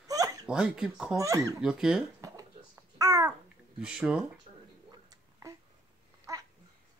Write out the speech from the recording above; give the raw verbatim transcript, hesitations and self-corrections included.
Why you keep coughing? You okay? You sure?